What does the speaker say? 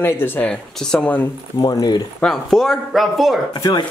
Donate this hair to someone more nude. Round 4. Round 4. I feel like